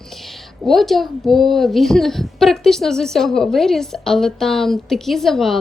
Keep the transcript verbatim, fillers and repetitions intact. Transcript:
Одяг, бо він практично з усього виріс, але там такі завали.